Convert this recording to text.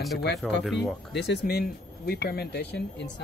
And the wet coffee, this is mean we fermentation inside.